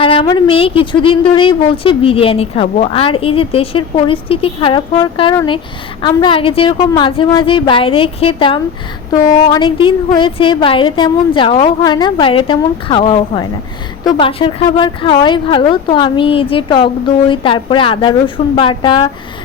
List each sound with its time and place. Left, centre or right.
0.0 s speech: left